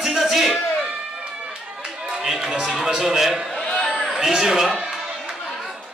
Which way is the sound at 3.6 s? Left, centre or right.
Left.